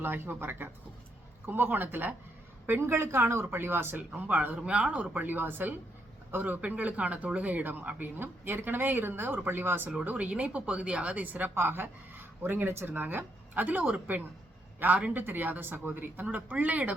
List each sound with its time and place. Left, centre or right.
0.0 s speech: right
2.8 s a woman's voice: right
3.9 s speech: right
4.6 s speech: right
5.1 s speech: right
10.0 s speech: right
11.5 s speech: right